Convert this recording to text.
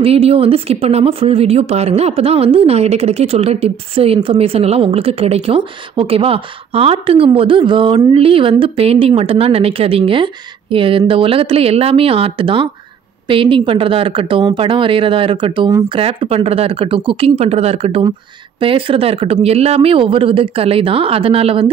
Video வந்து skip பண்ணாமல் full video பாருங்கள். அப்போ தான் வந்து நான் இடைக்கிடைக்கே சொல்கிற டிப்ஸு இன்ஃபர்மேஷன் எல்லாம் உங்களுக்கு கிடைக்கும். ஓகேவா? ஆர்ட்டுங்கும்போது ஒன்லி வந்து பெயிண்டிங் மட்டும்தான் நினைக்காதீங்க. இந்த உலகத்தில் எல்லாமே ஆர்ட் தான். பெயிண்டிங் பண்ணுறதா இருக்கட்டும், படம் வரைகிறதா இருக்கட்டும், கிராஃப்ட் பண்ணுறதா இருக்கட்டும், குக்கிங் பண்ணுறதா இருக்கட்டும், பேசுகிறதா இருக்கட்டும், எல்லாமே ஒவ்வொரு வித கலை தான். அதனால் வந்து.